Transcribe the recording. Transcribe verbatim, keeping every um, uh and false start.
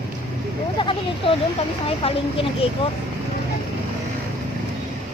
Pumunta kami dito, doon kami sa may palengke nag-ikot.